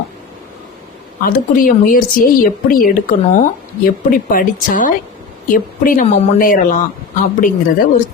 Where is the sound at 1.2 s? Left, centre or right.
Left.